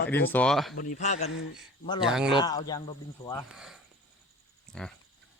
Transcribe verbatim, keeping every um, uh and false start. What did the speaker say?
ดินสอ บนนี้พากันมาลอย ยางลบ เอายางลบดินสอ อ่ะ